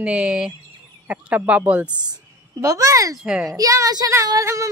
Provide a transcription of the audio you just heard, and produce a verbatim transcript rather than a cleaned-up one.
নে একটা bubbles. Bubbles? হ্যাঁ। ইয়া আমার সোনা বলে।